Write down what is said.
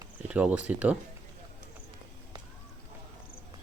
এটি অবস্থিত।